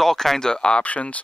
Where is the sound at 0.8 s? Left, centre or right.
Left.